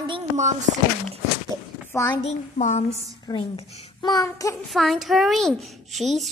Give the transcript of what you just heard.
Finding Mom's Ring. Okay, Finding Mom's Ring. Mom can't find her ring. She's